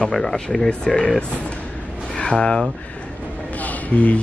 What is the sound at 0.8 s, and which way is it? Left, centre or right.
Speech, left.